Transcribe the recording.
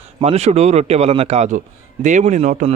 మనుషుడు రొట్టె వలన కాదు, దేవుని నోట.